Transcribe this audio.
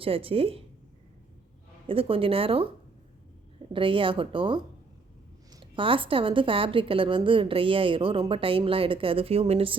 முடிச்சாச்சு. இது கொஞ்ச நேரம் ட்ரை ஆகட்டும். ஃபாஸ்ட்டாக வந்து ஃபேப்ரிக் கலர் வந்து ட்ரை ஆயிரும், ரொம்ப டைம்லாம் எடுக்காது, ஃபியூ மினிட்ஸ்.